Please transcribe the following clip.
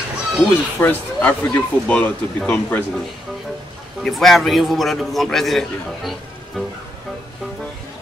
Who was the first African footballer to become president? The first African footballer to become president? Yeah.